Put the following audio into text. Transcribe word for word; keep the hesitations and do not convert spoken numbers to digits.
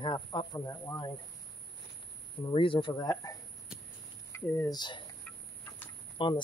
Half up from that line. And the reason for that is on the